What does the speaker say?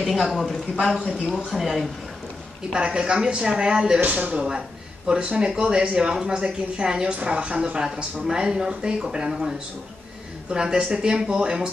Tenga como principal objetivo generar empleo. Y para que el cambio sea real debe ser global. Por eso en ECODES llevamos más de 15 años trabajando para transformar el norte y cooperando con el sur. Durante este tiempo hemos